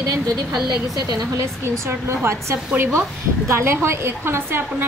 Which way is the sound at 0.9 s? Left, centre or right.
Right.